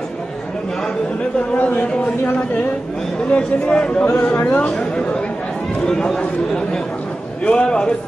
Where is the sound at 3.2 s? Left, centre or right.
Left.